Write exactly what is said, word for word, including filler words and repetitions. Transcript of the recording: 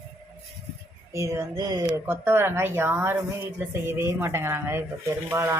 இது வந்து கொத்தவரங்காய் யாருமே வீட்டில் செய்யவே மாட்டேங்கிறாங்க இப்போ பெரும்பாலான.